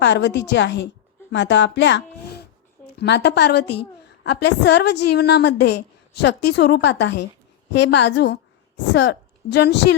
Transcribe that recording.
पार्वतीची आहे. माता पार्वती आपल्या सर्व जीवनामध्ये शक्ती स्वरूपात आहे. हे बाजू सर्जनशील.